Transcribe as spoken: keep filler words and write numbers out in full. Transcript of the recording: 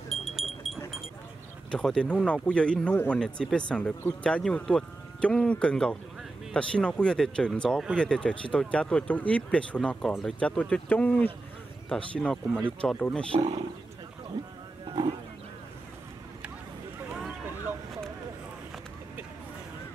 Cho họ tiền nu nó cũng giờ ít nu ổn này chỉ biết rằng được cứ cá nhiều tua chống cần cầu ta xin nó cũng giờ để chuẩn gió cũng giờ để chuẩn chỉ tôi cá tua chống ít để số nó còn lấy cá tua cho chống ta xin nó cũng mà đi cho đâu này.